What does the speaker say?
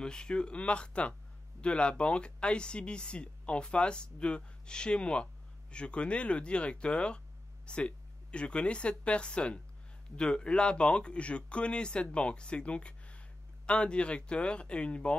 Monsieur Martin, de la banque ICBC, en face de chez moi. Je connais le directeur, c'est je connais cette personne. De la banque, je connais cette banque. C'est donc un directeur et une banque.